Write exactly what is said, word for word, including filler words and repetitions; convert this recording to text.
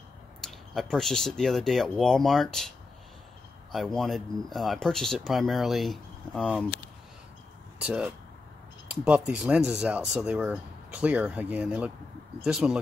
I purchased it the other day at Walmart. I wanted, uh, I purchased it primarily um, to buff these lenses out so they were clear again. They look, this one looks.